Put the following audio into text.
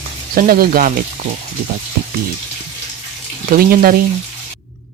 So nagagamit ko, di ba, tipid. Gawin nyo na rin.